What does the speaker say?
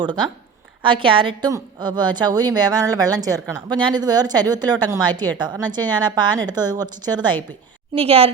കൊടുക്കാം. ആ ക്യാരറ്റും ചൗരിയും വേവാനുള്ള വെള്ളം ചേർക്കണം. അപ്പോൾ ഞാനിത് വേറെ ചരുവത്തിലോട്ടങ്ങ് മാറ്റി കേട്ടോ. കാരണം വെച്ചാൽ ഞാൻ ആ പാൻ എടുത്തത് കുറച്ച് ചെറുതായിപ്പോയി. ഇനി ക്യാരറ്റ്.